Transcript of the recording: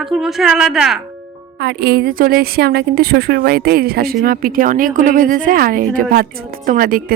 ঠাকুর মশাই আলাদা। আর এই যে চলে এসেছি আমরা কিন্তু শ্বশুর বাড়িতে। এই যে শাশুড়ি মা পিঠে অনেকগুলো ভেজেছে, আর এই যে ভাত তোমরা দেখতে।